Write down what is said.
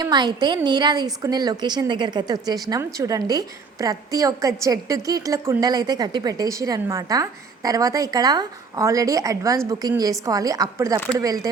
మేమైతే నీరా తీసుకునే లొకేషన్ దగ్గరికి అయితే వచ్చేసినాం. చూడండి, ప్రతి ఒక్క చెట్టుకి ఇట్లా కుండలు అయితే కట్టి పెట్టేసిర్రు అనమాట. తర్వాత ఇక్కడ already advance booking చేసుకోవాలి, అప్పటిదప్పుడు వెళ్తే.